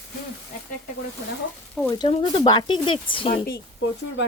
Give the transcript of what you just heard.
একটা একটা করে খোলা হোক। ও, এটার মধ্যে তো বাটিক দেখছি। বাটিক প্রচুর।